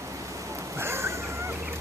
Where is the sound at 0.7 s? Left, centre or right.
Right.